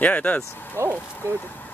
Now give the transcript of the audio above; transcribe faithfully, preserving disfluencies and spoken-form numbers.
Yeah, it does. Oh, good.